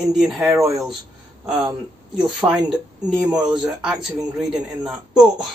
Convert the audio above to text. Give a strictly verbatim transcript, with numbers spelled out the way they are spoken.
Indian hair oils. Um, you'll find neem oil as an active ingredient in that. But